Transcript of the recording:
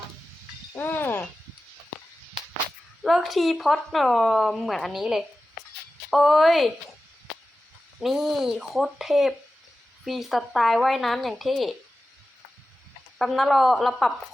เลิก teapot เออเหมือนอันนี้เลย โอ้ย นี่โคตรเทพฟรีสไตล์ว่ายน้ำอย่างเท่แป๊บนะรอเราปรับ